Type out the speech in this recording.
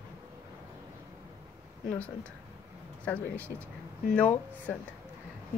Nu sunt. Stați liniștiți. Nu sunt.